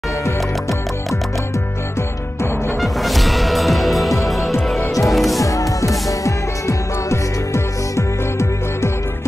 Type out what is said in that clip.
Just elementary monsters.